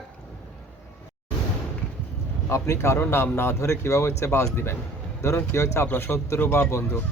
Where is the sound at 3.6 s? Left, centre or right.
Left.